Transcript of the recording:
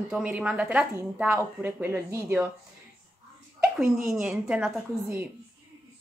Mi rimandate la tinta oppure quello è il video. E quindi niente, è andata così.